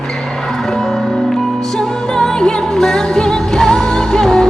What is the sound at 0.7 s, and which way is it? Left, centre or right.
Music, centre.